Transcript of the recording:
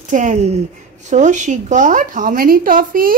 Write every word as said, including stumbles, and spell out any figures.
Ten. So she got how many toffees?